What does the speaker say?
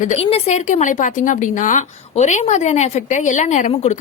இந்த செயற்கை மழை பாத்தீங்க அப்படின்னா ஒரே மாதிரியான எஃபெக்டை எல்லா நேரமும் கொடுக்க.